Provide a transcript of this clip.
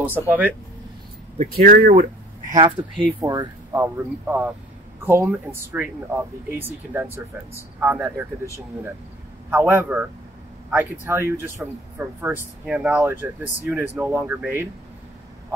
Close-up of it. The carrier would have to pay for comb and straighten of the AC condenser fins on that air conditioning unit. However, I can tell you just from first-hand knowledge that this unit is no longer made.